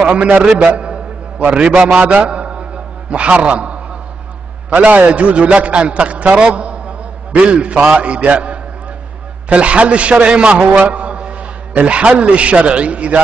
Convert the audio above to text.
من الربا، والربا ماذا؟ محرم، فلا يجوز لك أن تقترض بالفائدة. فالحل الشرعي ما هو؟ الحل الشرعي إذا